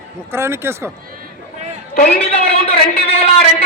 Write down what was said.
ఒక్కరానికి వేసుకో. 9వ రౌండ్ 2200.